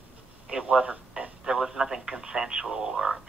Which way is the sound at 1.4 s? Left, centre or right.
Centre.